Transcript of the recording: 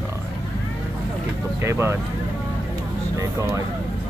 Rồi, tiếp tục kế bên để coi.